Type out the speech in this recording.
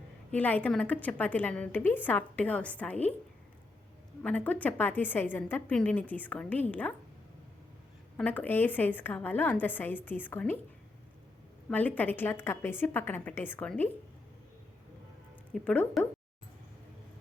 ఇలా అయితే మనకు చపాతీలు అనేటివి సాఫ్ట్గా వస్తాయి. మనకు చపాతీ సైజ్ అంతా పిండిని తీసుకోండి. ఇలా మనకు ఏ సైజ్ కావాలో అంత సైజ్ తీసుకొని మళ్ళీ తడి క్లాత్ కప్పేసి పక్కన పెట్టేసుకోండి. ఇప్పుడు.